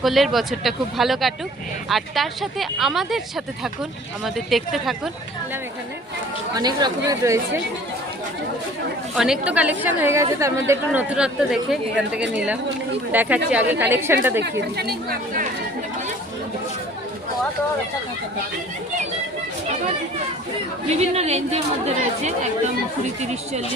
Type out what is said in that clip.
সকলের বছরটা খুব ভালো কাটুক, আর তার সাথে আমাদের সাথে থাকুন, আমাদের দেখতে থাকুন। এখানে অনেক রকমের রয়েছে, অনেক তো কালেকশন হয়ে গেছে, তার মধ্যে একটু নতুনত্ব দেখে এখান থেকে নিলাম। দেখাচ্ছি, আগে কালেকশনটা দেখিয়ে দিই। বিভিন্ন রেঞ্জের মধ্যে রয়েছে, একদম 20, 30, 40।